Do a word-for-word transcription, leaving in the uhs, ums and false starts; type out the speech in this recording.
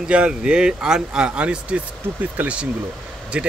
রে আন unstitch two piece কালেকশনগুলো, যেটা।